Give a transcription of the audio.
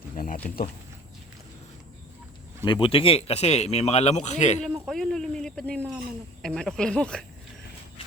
Tingnan natin to. May butiki kasi may mga lamok kasi. Ayun, lamok. Ayun, lumilipad na yung mga manok. Ay, manok lamok.